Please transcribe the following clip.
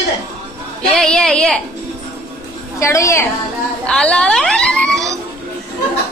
ये ये ये चढू ये. आला आला.